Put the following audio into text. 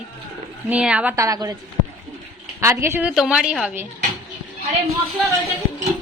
নিয়ে আবার তাড়া করেছে। আজকে শুধু তোমারই হবে। আরে মশলা রয়েছে।